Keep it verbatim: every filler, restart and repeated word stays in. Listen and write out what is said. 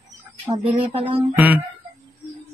Mabili pa lang. Hmm.